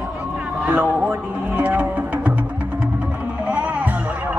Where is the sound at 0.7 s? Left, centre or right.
Right.